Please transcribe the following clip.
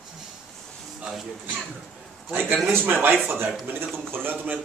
I convince my wife for that. मैंने कहा तुम खोल रहे हो, तुम्हें।